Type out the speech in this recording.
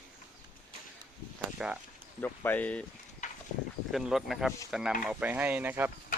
ก็จะยกไป ขึ้นรถนะครับ จะนำเอาไปให้นะครับ